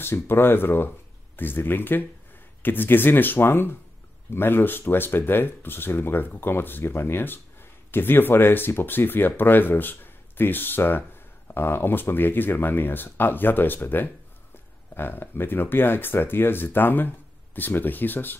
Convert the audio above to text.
Συμπρόεδρο της Die Linke, και της Gesine Schwan, μέλος του SPD, του Σοσιαλδημοκρατικού Κόμματος της Γερμανίας, και δύο φορές υποψήφια πρόεδρος της Ομοσπονδιακής Γερμανίας για το SPD, με την οποία εκστρατεία ζητάμε τη συμμετοχή σας.